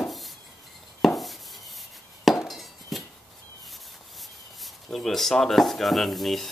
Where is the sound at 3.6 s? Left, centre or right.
Centre.